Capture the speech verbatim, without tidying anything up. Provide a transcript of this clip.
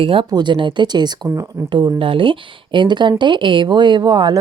పూజనైతే చేసుకుంటూ ఉండాలి. ఎందుకంటే ఏవో ఏవో ఆలో.